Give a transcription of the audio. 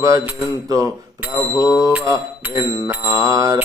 భజింతు ప్రభువ నిన్నారాధింతు.